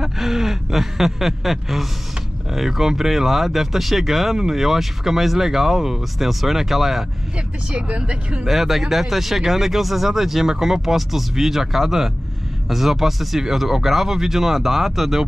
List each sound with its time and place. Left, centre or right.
0.0 s a sound: centre
2.5 s speech: centre
7.7 s speech: right
8.5 s speech: centre